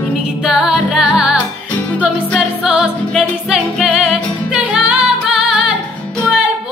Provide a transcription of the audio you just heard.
Y mi guitarra, junto a mis versos que dicen que te aman, vuelvo.